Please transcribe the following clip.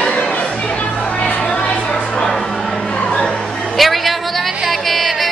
There we go. Hold on a second.